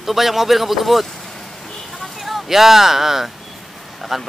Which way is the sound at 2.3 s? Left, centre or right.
Centre.